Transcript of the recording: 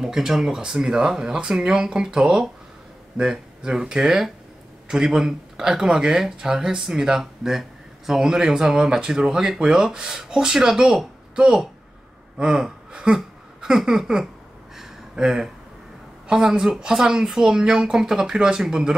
뭐 괜찮은 것 같습니다. 네, 학습용 컴퓨터. 네, 그래서 이렇게 조립은 깔끔하게 잘 했습니다. 네, 그래서 오늘의 영상은 마치도록 하겠고요. 혹시라도 또 네, 화상 수업용 컴퓨터가 필요하신 분들은